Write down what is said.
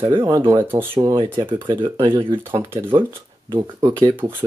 À l'heure, hein, dont la tension était à peu près de 1,34 volts, donc ok pour ce